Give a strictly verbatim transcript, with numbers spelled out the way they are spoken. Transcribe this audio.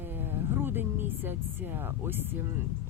Грудень місяць, ось.